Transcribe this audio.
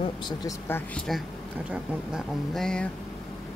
Oops, I just bashed her. I don't want that on there.